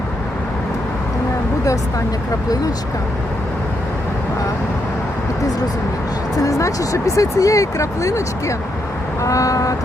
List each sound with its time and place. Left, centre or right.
6.3 s speech: left